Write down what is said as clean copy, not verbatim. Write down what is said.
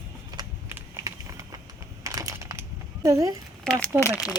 அடுத்தது பாஸ்போபாக்டீரியா.